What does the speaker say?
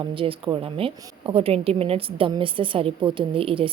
దమ్ చేసుకోవడమే. ఒక 20 మినిట్స్ దమ్ ఇస్తే సరిపోతుంది ఈ.